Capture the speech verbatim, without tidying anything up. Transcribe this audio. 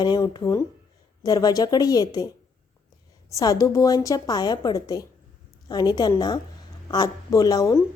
उठून दरवाजाकडे येते, साधूबुवांच्या पाया पडते आणि त्यांना आत बोलावून.